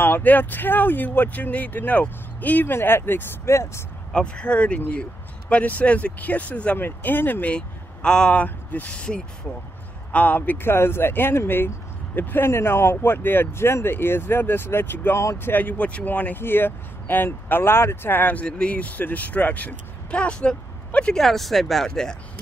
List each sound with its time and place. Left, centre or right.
0.0 s speech: left
2.7 s speech: left
3.4 s speech: left
4.1 s speech: centre
6.8 s speech: left
7.4 s speech: left
10.1 s speech: left
10.7 s speech: left
12.4 s speech: left
16.3 s speech: left
20.2 s speech: centre
21.1 s speech: centre